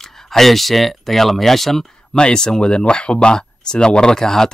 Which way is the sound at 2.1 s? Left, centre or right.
Centre.